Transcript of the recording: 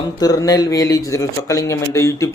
திருநெல்வேலி சொக்கலிங்கம் என்ற யூடியூப்.